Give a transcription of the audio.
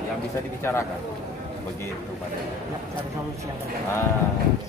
Yang bisa dibicarakan. Begitu Pak Dewi. Cari solusi yang terbaik. Ah.